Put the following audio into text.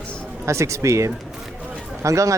Ah, 6 p.m. Hanggang